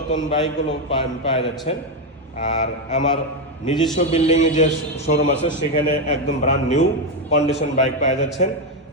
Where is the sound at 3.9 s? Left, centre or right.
Left.